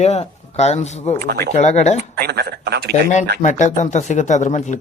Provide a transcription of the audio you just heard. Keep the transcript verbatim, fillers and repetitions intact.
Coins ಕೆಳಗಡೆ Payment method. Amount to be paid. Payment method ಅಂತ ಸಿಗುತ್ತೆ, ಅದ್ರ ಮೇಲೆ ಕ್ಲಿಕ್.